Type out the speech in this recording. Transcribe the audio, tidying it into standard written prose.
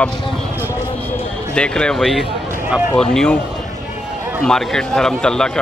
आप देख रहे हो वही आपको न्यू मार्केट धर्मतल्ला का।